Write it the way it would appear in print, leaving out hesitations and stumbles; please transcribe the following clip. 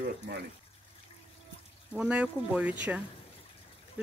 Вон на Якубовича.